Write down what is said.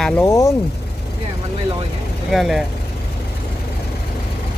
ลง เนี่ยมันไม่ลอยไง นั่นแหละ